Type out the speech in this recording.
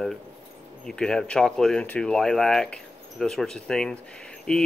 You could have chocolate into lilac, those sorts of things. E.